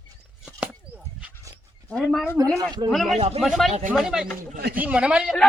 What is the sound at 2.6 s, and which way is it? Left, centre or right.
Speech, right.